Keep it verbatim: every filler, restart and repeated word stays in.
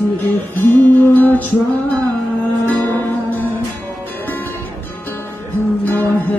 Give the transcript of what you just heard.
If you try.